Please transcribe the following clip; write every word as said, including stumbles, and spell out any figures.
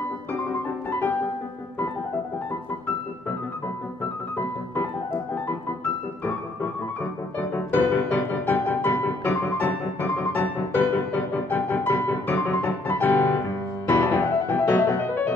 (no speech)